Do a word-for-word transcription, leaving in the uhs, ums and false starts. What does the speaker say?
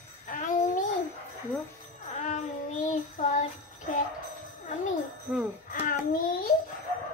আমি আমি আমি হুম আমি।